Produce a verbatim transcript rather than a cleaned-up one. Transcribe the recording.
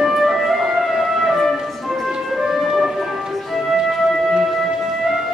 (no speech)